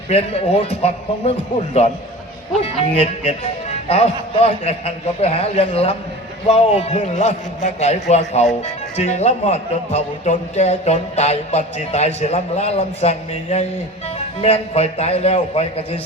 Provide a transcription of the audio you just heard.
เป็นโอท็อปของเมืองอุดร อุ้ยเง็ดเง็ดเอาต่อจากนั้นก็ไปหาเรียนลำเว้าพื้นลำมาไกลกว่าเขาจีลำหอดจนเฒ่าจนแก่จนตายบัดจีตายสิลำลาลำสั่งมีไง แม่นข่อยตายแล้วข่อยก็สิ